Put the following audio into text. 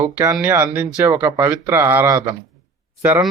సౌఖ్యాన్ని అందించే ఒక పవిత్ర ఆరాధన. శరణ్.